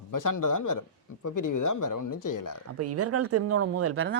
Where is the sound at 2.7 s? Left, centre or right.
Right.